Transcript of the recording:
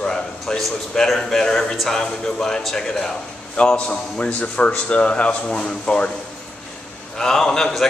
The place looks better and better every time we go by and check it out. Awesome. When's the first housewarming party? I don't know, because I